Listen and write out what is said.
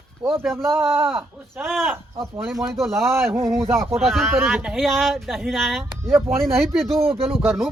ઓ પેમલા, આ પોણી મોણી તો લાય. હું આખોટા શું કરી? નહીં આ, નહીં આયા. એ પોણી નહીં પીધું, પેલું ઘરનું.